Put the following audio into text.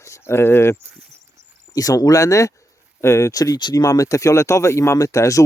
I są uleny, czyli mamy te fioletowe i mamy te żółte.